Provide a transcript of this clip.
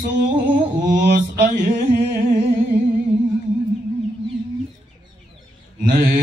សួស្តីនៅ។